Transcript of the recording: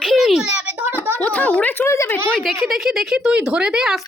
চলে যাবে, ধরো ধরো। কোথাও উড়ে চলে যাবে? কই দেখি দেখি দেখি, তুই ধরে দে। আস্তে।